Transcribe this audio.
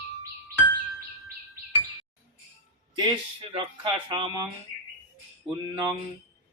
তেস রক্ষা সামং পুণ্যং।